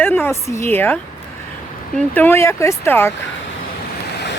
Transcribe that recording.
У нас є. Тому якось так.